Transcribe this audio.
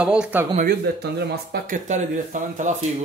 Stavolta, come vi ho detto, andremo a spacchettare direttamente la figure.